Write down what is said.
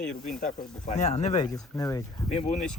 Рубін також був файний. Ні, не видів, не видів. Він був низький.